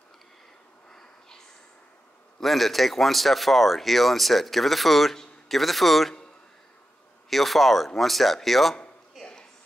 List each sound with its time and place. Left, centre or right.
0.8 s a sound: centre
2.4 s speech: centre
7.2 s speech: centre